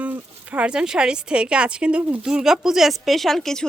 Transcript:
Farzan saris থেকে আজ কিন্তু দুর্গাপুজো স্পেশাল কিছু।